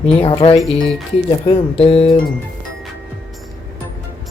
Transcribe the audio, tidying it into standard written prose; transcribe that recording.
มีอะไรอีกที่จะเพิ่มเติม